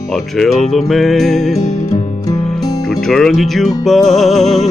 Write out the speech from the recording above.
I tell the man to turn the jukebox.